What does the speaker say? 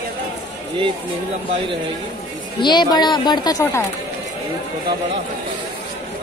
ये इतनी ही लंबाई रहेगी। ये बड़ा बढ़ता छोटा है, ये छोटा बड़ा।